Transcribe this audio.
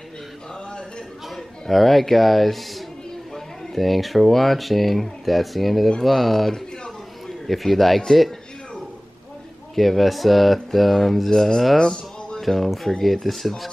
All right, guys. Thanks for watching. That's the end of the vlog. If you liked it, give us a thumbs up. Don't forget to subscribe.